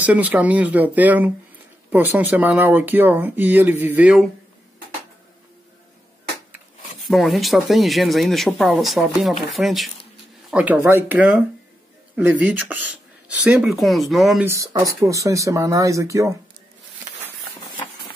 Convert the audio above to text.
Nos caminhos do Eterno, porção semanal aqui, ó, e ele viveu. Bom, a gente está até em Gênesis ainda, deixa eu passar bem lá para frente. Aqui, ó, Vaikra, Levíticos, sempre com os nomes, as porções semanais aqui, ó.